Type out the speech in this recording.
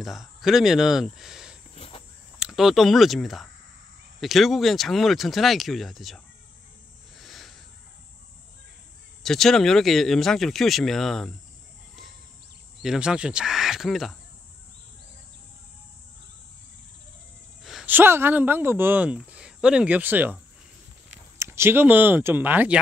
그러면은 또 물러집니다. 결국엔 작물을 튼튼하게 키워줘야 되죠. 저처럼 이렇게 염상추를 키우시면 염상추는 잘 큽니다. 수확하는 방법은 어려운 게 없어요. 지금은 좀 많이.